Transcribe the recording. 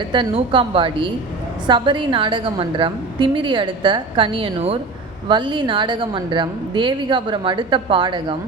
அடுத்த நூக்காம்பாடி, சபரி நாடக மன்றம், திமிரி அடுத்த கனியனூர், வள்ளி நாடக மன்றம், தேவிகாபுரம் அடுத்த பாடகம்.